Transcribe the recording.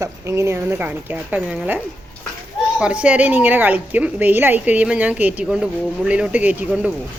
എങ്ങനെയാണെന്ന് കാണിക്കാം കേട്ടോ. ഞങ്ങൾ കുറച്ച് നേരം ഇനി ഇങ്ങനെ കളിക്കും. വെയിലായി കഴിയുമ്പോൾ ഞാൻ കയറ്റിക്കൊണ്ട് പോകും, ഉള്ളിലോട്ട് കയറ്റിക്കൊണ്ട് പോകും.